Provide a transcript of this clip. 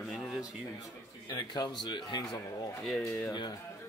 I mean, it is huge. And it hangs on the wall. Yeah.